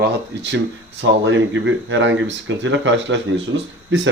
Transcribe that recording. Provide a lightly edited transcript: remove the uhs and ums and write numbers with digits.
Rahat içim sağlayayım gibi herhangi bir sıkıntıyla karşılaşmıyorsunuz. Bir